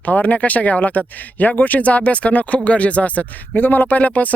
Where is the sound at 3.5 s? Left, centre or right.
Left.